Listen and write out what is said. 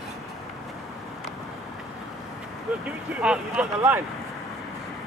Look, give it to him. Look, he's got the line.